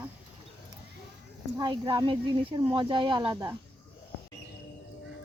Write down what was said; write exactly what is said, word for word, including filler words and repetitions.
ভাই, গ্রামের জিনিসের মজাই আলাদা।